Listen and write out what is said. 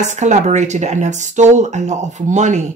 Has collaborated and have stole a lot of money.